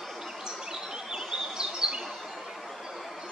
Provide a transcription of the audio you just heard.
(no speech)